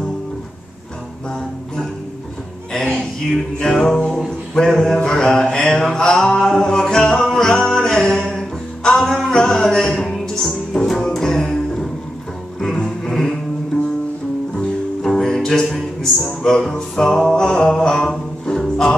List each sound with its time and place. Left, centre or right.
2.7 s a sound: centre
3.6 s mantra: centre
7.8 s music: centre
8.8 s a sound: centre
10.2 s music: centre
14.6 s music: centre